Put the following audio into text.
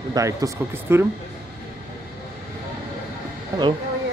Daiktus kokius turim. Hello.